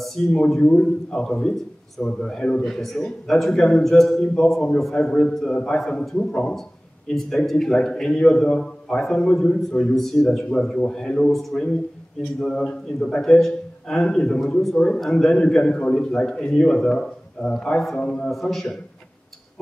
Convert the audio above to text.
C module out of it, so the hello.so, that you can just import from your favorite Python 2 prompt, inspect it like any other Python module. So you see that you have your hello string in the package and in the module, sorry, and then you can call it like any other Python function.